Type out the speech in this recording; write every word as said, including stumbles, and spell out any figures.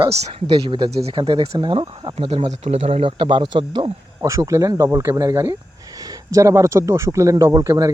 দেশ বিদেশ যে যেখান থেকে দেখছেন না কেন, আপনাদের মাঝে তুলে ধরা হলো একটা বারো চোদ্দো অশোক লেল্যান্ড ডবল কেবিনের গাড়ি। যারা বারো চোদ্দো অশোক লেল্যান্ড ডবল কেবিনের।